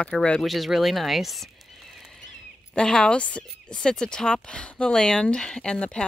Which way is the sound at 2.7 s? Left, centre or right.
Centre.